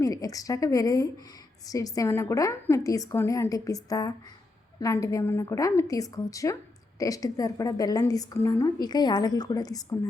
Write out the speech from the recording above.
మీరు ఎక్స్ట్రాగా వేరే స్వీట్స్ ఏమైనా కూడా మీరు తీసుకోండి, అంటే పిస్తా లాంటివి ఏమన్నా కూడా మీరు తీసుకోవచ్చు. టేస్ట్కి సరిపడా బెల్లం తీసుకున్నాను. ఇక యాలకులు కూడా తీసుకున్నాను.